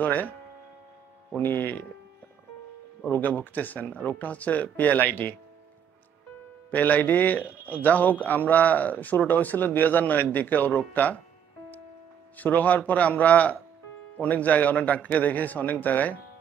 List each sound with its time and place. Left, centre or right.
0.0 s speech: left
1.4 s speech: left
3.0 s speech: left
6.7 s speech: left
12.4 s speech: left